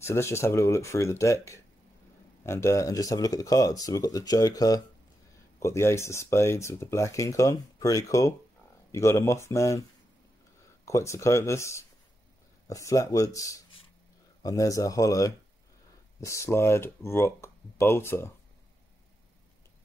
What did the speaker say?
So let's just have a little look through the deck and just have a look at the cards. So we've got the Joker, got the Ace of Spades with the black ink on, pretty cool. You got a Mothman, Quetzalcoatlus, a Flatwoods, and there's our holo, the Slide Rock Bolter.